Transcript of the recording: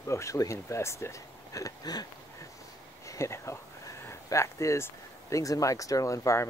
Emotionally invested. You know, fact is, things in my external environment.